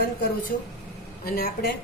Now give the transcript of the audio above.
બંધ કરું છું અને આપણે.